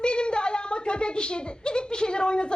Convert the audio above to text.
Benim de ayağıma köpek işedi. Gidip bir şeyler oynasam.